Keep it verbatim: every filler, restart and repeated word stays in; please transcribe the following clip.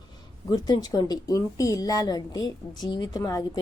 గుర్తుంచుకోండి, ఇంటి ఇల్లాలు అంటే జీవితం ఆగిపోయి.